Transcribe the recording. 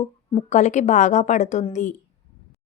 ముక్కలకి బాగా పడుతుంది.